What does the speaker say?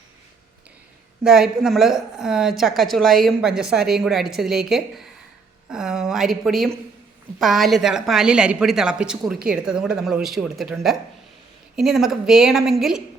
ഇതാ ഇപ്പം നമ്മൾ ചക്കച്ചുളയും പഞ്ചസാരയും കൂടെ അടിച്ചതിലേക്ക് അരിപ്പൊടിയും പാലിൽ അരിപ്പൊടി തിളപ്പിച്ച് കുറുക്കിയെടുത്തതും കൂടെ നമ്മൾ ഒഴിച്ചു കൊടുത്തിട്ടുണ്ട്. ഇനി നമുക്ക് വേണമെങ്കിൽ